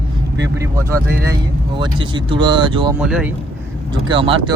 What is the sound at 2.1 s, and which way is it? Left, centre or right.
Speech, centre.